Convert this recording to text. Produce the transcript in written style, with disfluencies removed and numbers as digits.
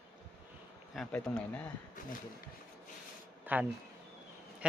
ไปตรงไหนนะไม่เห็น ผ่าน